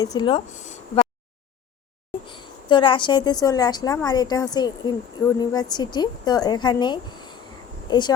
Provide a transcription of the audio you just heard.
ছিল। তো রাজশাহীতে চলে আসলাম। আর এটা হচ্ছে ইউনিভার্সিটি। তো এখানে এসে।